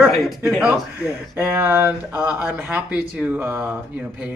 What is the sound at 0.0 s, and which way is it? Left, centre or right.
Speech, centre.